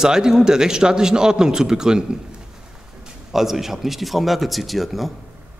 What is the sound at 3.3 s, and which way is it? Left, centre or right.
A man's voice, centre.